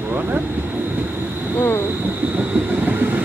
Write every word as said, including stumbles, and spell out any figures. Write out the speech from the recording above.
Oder nicht? Mhm.